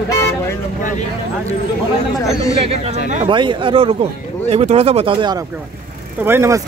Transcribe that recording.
भाई अरे रुको एक बार थोड़ा सा बता दो यार आपके बारे। तो भाई नमस्कार।